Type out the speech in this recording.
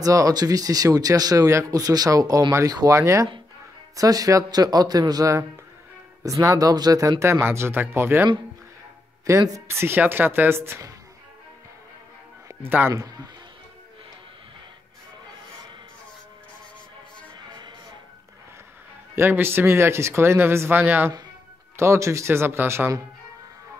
Oczywiście się ucieszył, jak usłyszał o marihuanie, co świadczy o tym, że zna dobrze ten temat, że tak powiem. Więc psychiatra test done. Jakbyście mieli jakieś kolejne wyzwania, to oczywiście zapraszam.